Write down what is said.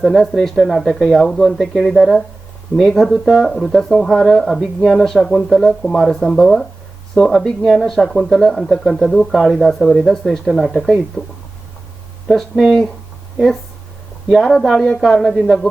ಶ್ರೇಷ್ಠ ನಾಟಕ ಯಾವುದು ಅಂತ ಕೇಳಿದಾರ. ಮೇಘದೂತ, ಋತುಸಂಹಾರ, ಅಭಿಜ್ಞಾನ ಶಾಕುಂತಲ, ಕುಮಾರ ಸಂಭವ. ಸೊ ಅಭಿಜ್ಞಾನ ಶಾಕುಂತಲ ಅಂತಕ್ಕಂಥದ್ದು ಕಾಳಿದಾಸ ಬರೆದ ಶ್ರೇಷ್ಠ ನಾಟಕ ಇತ್ತು. ಪ್ರಶ್ನೆ ಎಸ್, ಯಾರ ದಾಳಿಯ ಕಾರಣದಿಂದ?